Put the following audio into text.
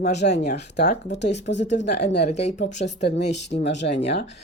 Marzeniach, tak? Bo to jest pozytywna energia i poprzez te myśli, marzenia.